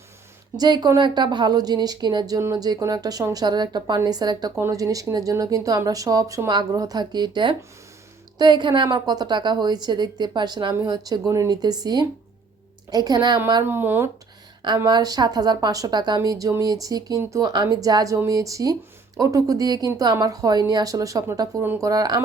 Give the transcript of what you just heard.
যে কোনো একটা ভালো জিনিস কেনার জন্য, যে কোনো একটা সংসারের একটা ফার্নিচার, একটা কোনো জিনিস কেনার জন্য কিন্তু আমরা সব সময় আগ্রহ থাকি এটা। তো এখানে আমার কত টাকা হয়েছে দেখতে পারছেন, আমি হচ্ছে গুনে নিতেছি। এখানে আমার মোট ৭,৫০০ টাকা আমি জমিয়েছি, কিন্তু আমি যা জমিয়েছি ওটুকু দিয়ে কিন্তু আমার হয়নি আসলে স্বপ্নটা পূরণ করার।